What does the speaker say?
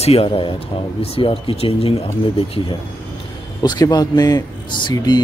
VCR आया था, VCR की चेंजिंग हमने देखी है। उसके बाद में CD।